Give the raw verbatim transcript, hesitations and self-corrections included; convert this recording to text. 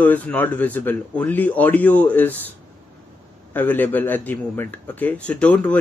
Is not visible, only audio is available at the moment. Okay, so don't worry.